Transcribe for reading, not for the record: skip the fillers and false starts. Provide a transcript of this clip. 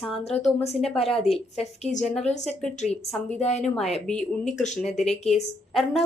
സാന്ദ്ര തോമസിന്റെ പരാതിയിൽ ഫെഫ്ക ജനറൽ സെക്രട്ടറിയും സംവിധായകനുമായ ബി ഉണ്ണികൃഷ്ണനെതിരെ കേസ്.